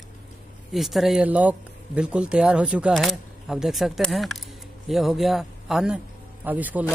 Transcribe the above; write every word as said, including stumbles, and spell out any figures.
इस तरह ये लॉक बिल्कुल तैयार हो चुका है। आप देख सकते हैं ये हो गया ऑन। अब इसको।